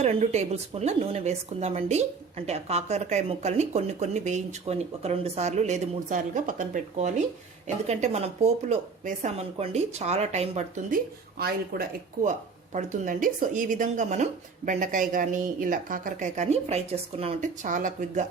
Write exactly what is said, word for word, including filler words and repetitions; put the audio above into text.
రెండు టేబుల్ స్పూన్ల నూనె వేసుకుందామండి. అంటే ఆ కాకరకాయ ముక్కల్ని కొన్ని కొన్ని వేయించుకొని ఒక రెండు సార్లు లేదు మూడు సార్లుగా పక్కన పెట్టుకోవాలి. ఎందుకంటే మనం పోపులో వేసామనుకోండి చాలా టైం పడుతుంది, ఆయిల్ కూడా ఎక్కువ పడుతుందండి. సో ఈ విధంగా మనం బెండకాయ కానీ ఇలా కాకరకాయ కానీ ఫ్రై చేసుకున్నామంటే చాలా క్విక్గా.